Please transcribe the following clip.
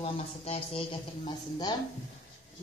Olması ərsəyə gətirilməsində.